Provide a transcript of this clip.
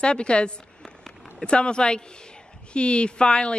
Because it's almost like he finally